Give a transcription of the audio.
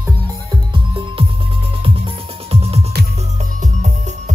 (no speech)